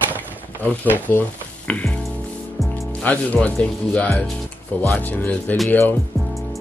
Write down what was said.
I'm so full. I just want to thank you guys for watching this video.